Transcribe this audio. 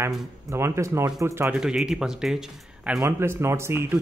The OnePlus Nord 2 charged to 80% and OnePlus Nord CE2